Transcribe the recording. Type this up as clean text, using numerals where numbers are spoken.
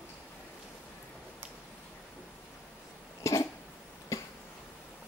(no speech)